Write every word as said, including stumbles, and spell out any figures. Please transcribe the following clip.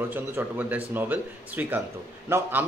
Saratchandra Chattopadhyay's novel Srikanta. Now আমি।